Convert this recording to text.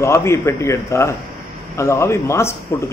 ஆவியை பேட்டி எடுத்தா அந்த ஆவி மாஸ்க் போட்டு.